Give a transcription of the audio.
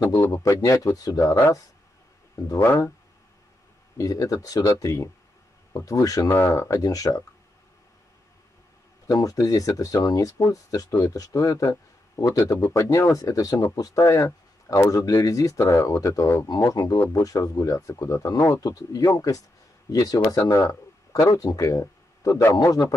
Было бы поднять вот сюда. Раз, два, и этот сюда три. Вот выше на один шаг. Потому что здесь это все равно не используется. Что это, что это. Вот это бы поднялось, это все равно пустая. А уже для резистора вот этого можно было больше разгуляться куда-то. Но тут емкость, если у вас она коротенькая, то да, можно.